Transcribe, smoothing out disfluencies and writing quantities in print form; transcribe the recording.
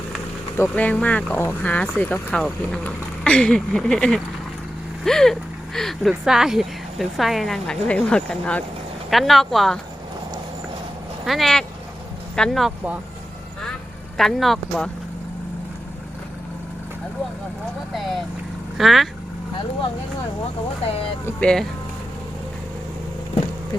ตกแรงมากก็ออกหาซื้อกับเขาวพี่น้อง ลูกไส้ลูกไส้นางหลังใส่หมวกกันน็อกกันน็อกบ่ ฮะแนก กันน็อกบ่ กันน็อกบ่ ถ้าล่วงกับหัวก็แตก ฮะ ถ้าล่วงเล็กน้อยหัวก็ว่าแตก อีกเด้อ ไป